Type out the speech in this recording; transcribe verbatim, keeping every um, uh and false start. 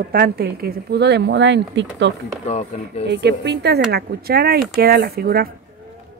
Flotante, el que se puso de moda en TikTok. TikTok, en el que, el que pintas en la cuchara y queda la figura.